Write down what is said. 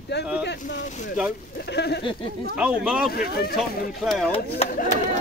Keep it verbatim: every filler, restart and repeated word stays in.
Don't forget Margaret. Don't. Oh, Margaret from Tottenham Clouds.